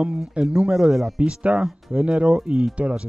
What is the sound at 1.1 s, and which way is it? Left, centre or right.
Speech, right.